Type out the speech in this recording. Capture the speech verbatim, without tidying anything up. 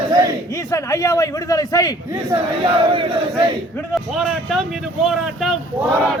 ஈசன் ஐயாவை விடுதலை செய். விடுதலை போராட்டம் இது போராட்டம்.